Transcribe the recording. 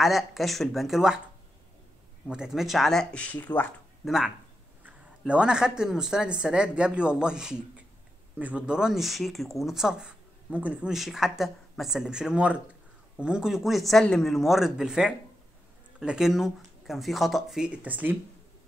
على كشف البنك لوحده وما تعتمدش على الشيك لوحده. بمعنى لو أنا خدت من مستند السداد جاب لي والله شيك، مش بالضرورة ان الشيك يكون اتصرف، ممكن يكون الشيك حتى ما تسلمش للمورد، وممكن يكون اتسلم للمورد بالفعل لكنه كان في خطأ في التسليم.